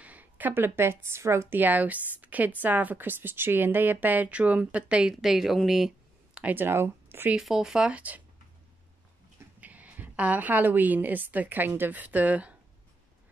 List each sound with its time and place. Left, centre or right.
0.0 s a woman's voice: right
1.5 s a woman's voice: right
5.2 s speech: centre
6.4 s a woman's voice: right
6.7 s speech: right
7.3 s speech: centre
7.9 s a woman's voice: right
9.6 s a woman's voice: right